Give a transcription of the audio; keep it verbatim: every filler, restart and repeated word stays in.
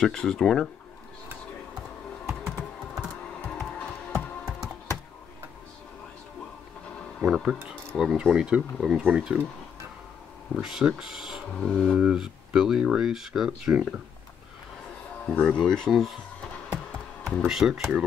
Six is the winner. Winner picked, eleven twenty-two, eleven twenty-two. Number six is Billy Ray Scott Junior Congratulations. Number six, you're the